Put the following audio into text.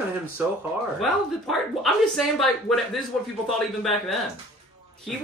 On him so hard. Well, the part I'm just saying by what this is what people thought even back then. He